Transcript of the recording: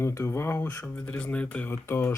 Звернути увагу, щоб відрізнити. Отож.